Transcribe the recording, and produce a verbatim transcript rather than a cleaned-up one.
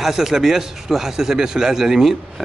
حساس l'A B S، شفتوا حساس l'A B S في العجلة اليمين.